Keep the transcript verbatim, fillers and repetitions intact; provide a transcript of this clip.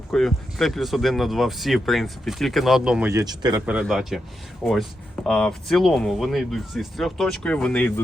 три плюс один на два всі, в принципі, тільки на одному є чотири передачі. Ось. А в цілому вони йдуть всі з трьохточкою, вони йдуть.